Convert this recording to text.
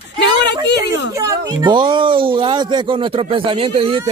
Mejor aquí, dijo. Vos jugaste con nuestro pensamiento y dijiste,